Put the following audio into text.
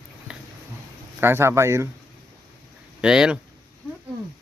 Kang siapa, Il? Il?